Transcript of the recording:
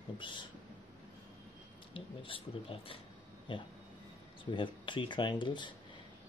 Oops, let me just put it back. Yeah, so we have three triangles.